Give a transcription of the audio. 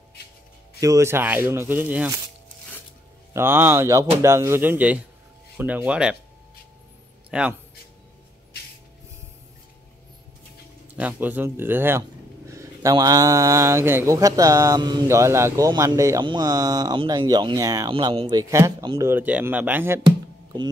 Chưa xài luôn nè cô chú anh chị không? Đó, vỏ phun đơn cô chú anh chị, phun đơn quá đẹp, thấy không? Thấy không cô chú anh chị thấy không? Xong cái này của khách gọi là của ông anh đi, ông đang dọn nhà, ông làm một việc khác, ông đưa cho em bán hết. Cũng.